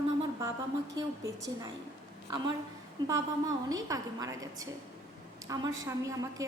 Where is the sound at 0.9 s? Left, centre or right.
Centre.